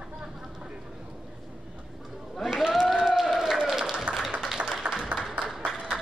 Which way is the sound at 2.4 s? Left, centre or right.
Centre.